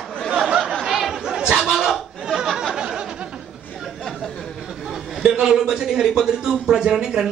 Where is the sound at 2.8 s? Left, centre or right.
Right.